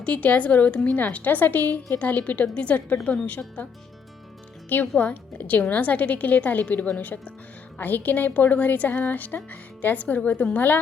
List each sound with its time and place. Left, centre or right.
0.0 s a woman's voice: left
4.7 s a woman's voice: left